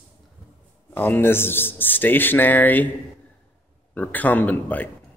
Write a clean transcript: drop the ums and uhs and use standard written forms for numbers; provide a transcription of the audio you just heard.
On this stationary recumbent bike.